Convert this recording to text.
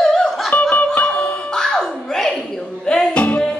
Oh, radio, baby.